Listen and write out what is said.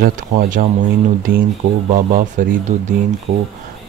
हज़रत ख्वाजा मोइनुद्दीन को, बाबा फरीदुद्दीन को।